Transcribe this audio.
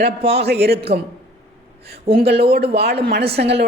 சிறப்பாக இருக்கும். உங்களோடு வாழும் மனுஷங்களோட.